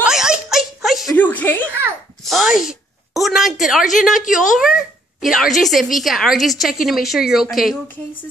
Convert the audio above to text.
Ay, ay, ay, ay. Are you okay? Ay, who knocked? Did RJ knock you over? You know, RJ se fija. RJ's checking to make sure you're okay. Are you okay, sister?